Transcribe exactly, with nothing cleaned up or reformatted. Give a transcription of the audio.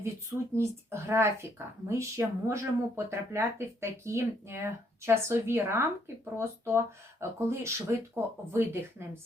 Відсутність графіка. Ми ще можемо потрапляти в такі часові рамки, просто коли швидко видихнемо.